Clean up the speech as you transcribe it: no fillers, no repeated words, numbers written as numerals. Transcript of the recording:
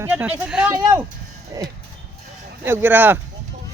Yan, ay sa ayaw. Ayaw bira.